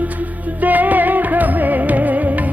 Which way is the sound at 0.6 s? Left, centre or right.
Right.